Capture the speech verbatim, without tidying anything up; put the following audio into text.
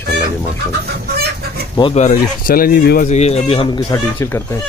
माशाल्लाह जी, माशाल्लाह, बहुत प्यारा जी। चलें जी व्यूअर्स, ये अभी हम इनके साथ डील करते हैं।